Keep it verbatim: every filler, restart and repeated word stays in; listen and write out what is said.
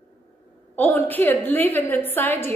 own kid living inside you.